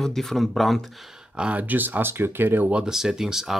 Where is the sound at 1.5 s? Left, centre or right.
Right.